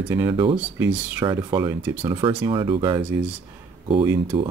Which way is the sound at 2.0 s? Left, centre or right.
Right.